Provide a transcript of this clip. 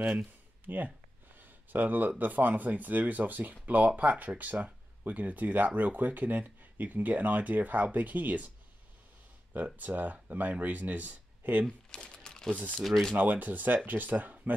Then, yeah. So the final thing to do is obviously blow up Patrick. So we're going to do that real quick, and then you can get an idea of how big he is. But the main reason is him was the reason I went to the set, just to mess